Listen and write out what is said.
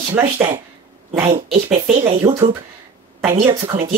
Ich möchte, nein, ich befehle YouTube, bei mir zu kommentieren.